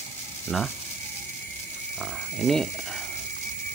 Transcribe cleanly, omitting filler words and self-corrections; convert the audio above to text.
Nah, ini.